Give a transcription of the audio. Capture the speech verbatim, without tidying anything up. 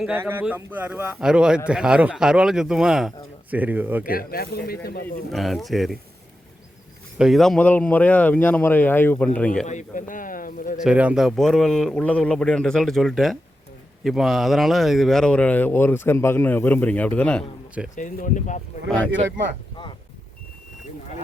கம்பு. அருவா அருவா அருவாலும் சுத்தமா? சரி, ஓகே. ஆ சரி. இப்போ இதான் முதல் முறையாக விஞ்ஞான முறை ஆய்வு பண்ணுறீங்க. சரி, அந்த போர்வெல் உள்ளது உள்ளபடியான ரிசல்ட் சொல்லிட்டேன். இப்போ அதனால் இது வேறு ஒரு ஒரு ஸ்கேன் பார்க்கணுன்னு விரும்புகிறீங்க, அப்படி தானே? சரி. சரி, இந்த ஒன்று பார்ப்போம். ஆ சரி.